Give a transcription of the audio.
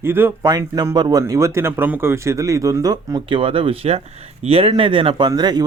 ಇದು point number 1. ಇವತ್ತಿನ ಪ್ರಮುಖ ವಿಷಯದಲ್ಲಿ ಇದೊಂದು ಮುಖ್ಯವಾದ ವಿಷಯ. ಎರಡನೇದೇನಪ್ಪ ಅಂದರೆ,